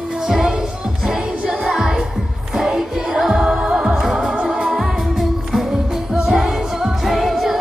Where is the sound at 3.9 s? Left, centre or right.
Centre.